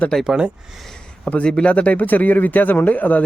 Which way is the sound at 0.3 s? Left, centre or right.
Centre.